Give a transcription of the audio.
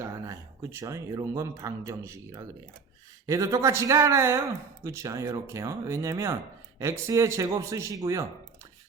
않아요. 그쵸? 이런 건 방정식이라 그래요. 얘도 똑같지가 않아요. 그쵸? 이렇게요. 왜냐면 x의 제곱 쓰시고요.